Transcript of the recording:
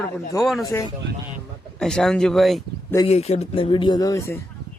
પણ જોવાનું છે. અહીં શ્યામજીભાઈ દરિયાઈ ખેડૂતના વિડીયો જોવે છે.